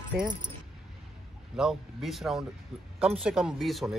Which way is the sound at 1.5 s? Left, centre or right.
Centre.